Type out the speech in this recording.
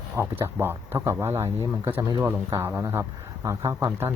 ออกไปจากบอร์ด เท่ากับว่าลายนี้มันก็จะไม่รั่วลงกาวแล้วนะครับค่าความต้าน